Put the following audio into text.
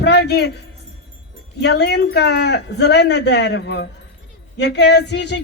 Справді, ялинка — зелене дерево, яке свідчить.